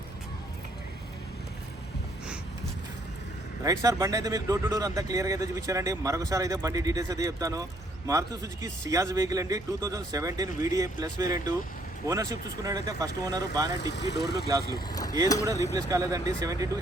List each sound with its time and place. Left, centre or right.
3.6 s speech: centre
13.7 s speech: left
15.7 s speech: centre